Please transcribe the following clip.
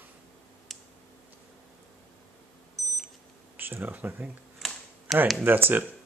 Shut off my thing. Alright, that's it.